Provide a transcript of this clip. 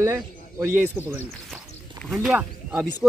है और ये इसको पकड़ लिया। अब इसको।